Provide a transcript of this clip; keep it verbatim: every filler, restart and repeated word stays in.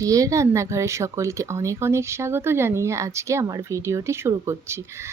বিয়ের রান্নাঘরে সকলকে অনেক অনেক স্বাগত জানিয়ে আজকে আমার ভিডিওটি শুরু করছি।